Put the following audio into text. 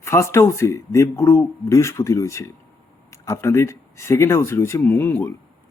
First হাউসে দেবগুরু বৃহস্পতি রয়েছে, আপনাদের সেকেন্ড হাউসে রয়েছে মঙ্গল।